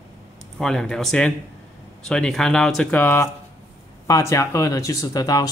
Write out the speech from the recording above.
画两条线，所以你看到这个8加2呢，就是得到。